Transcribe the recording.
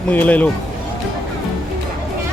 มือเลยลูก